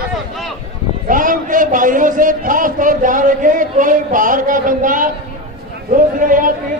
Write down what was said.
गांव के भाइयों से खास तौर ध्यान रखें, कोई बाहर का बंदा दूसरे या तीसरे।